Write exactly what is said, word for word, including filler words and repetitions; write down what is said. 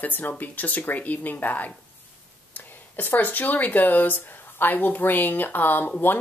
And it'll be just a great evening bag. As far as jewelry goes, I will bring um, one